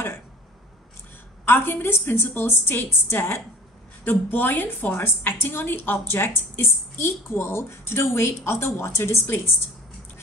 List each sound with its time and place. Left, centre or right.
1.4 s a woman's voice: left